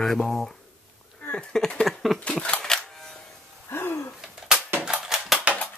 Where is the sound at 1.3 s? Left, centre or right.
Left.